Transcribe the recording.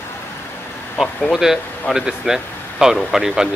あ、ここであれですね、タオルを借りる感じ。